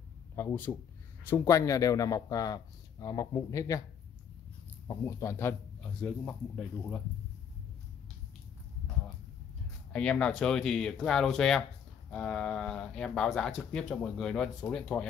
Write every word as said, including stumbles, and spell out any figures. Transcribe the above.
Và u sụn xung quanh là đều là mọc à, mọc mụn hết nhá, mọc mụn toàn thân, ở dưới cũng mọc mụn đầy đủ luôn. Đó. Anh em nào chơi thì cứ alo cho em, à, em báo giá trực tiếp cho mọi người luôn, số điện thoại.